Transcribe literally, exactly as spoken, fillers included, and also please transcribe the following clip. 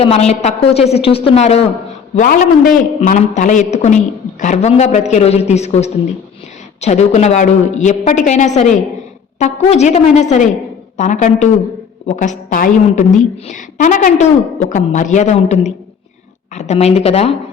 మనల్ని తక్కువ చేసి చూస్తున్నారో వాళ్ళ ముందే మనం తల ఎత్తుకుని గర్వంగా బ్రతికే రోజులు తీసుకువస్తుంది. చదువుకున్నవాడు ఎప్పటికైనా సరే, తక్కువ జీతమైనా సరే, తనకంటూ ఒక స్థాయి ఉంటుంది, తనకంటూ ఒక మర్యాద ఉంటుంది. అర్థమైంది కదా?